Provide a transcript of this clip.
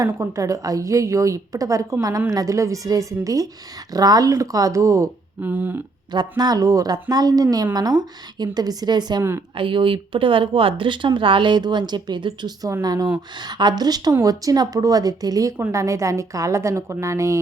అనుకుంటాడు, అయ్యయ్యో ఇప్పటి వరకు మనం నదిలో విసిరేసింది రాళ్ళు కాదు, రత్నాలు, రత్నాలని మనం ఇంత విసిరేసాం, అయ్యో ఇప్పటి వరకు అదృష్టం రాలేదు అని చెప్పి ఎదురు చూస్తూ ఉన్నాను. అదృష్టం వచ్చినప్పుడు అది తెలియకుండానే దాన్ని కాళ్ళదనుకున్నానే.